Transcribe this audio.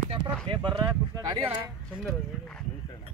ಬರ್ರ.